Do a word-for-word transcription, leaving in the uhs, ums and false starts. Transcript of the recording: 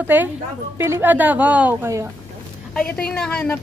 Te? Philip, ah, Davao, kaya. Ay, ito yung nahanap.